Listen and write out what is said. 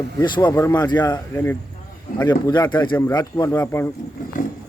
વિશ્વભરમાં જ્યાં જેની આજે પૂજા થાય છે, એમ રાજકોટમાં પણ.